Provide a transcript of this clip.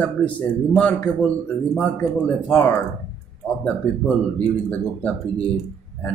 Established a remarkable, remarkable effort of the people during the Gupta period. And